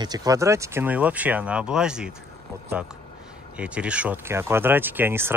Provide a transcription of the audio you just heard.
Эти квадратики, ну и вообще она облазит вот так, эти решетки. А квадратики, они